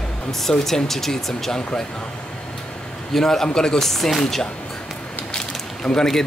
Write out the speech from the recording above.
I'm so tempted to eat some junk right now. You know what? I'm gonna go semi-junk. I'm gonna get